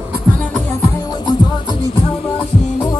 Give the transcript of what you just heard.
Finally, I find way to talk to the girl, but she no.